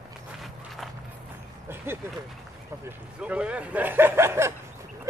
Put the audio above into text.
Somewhere.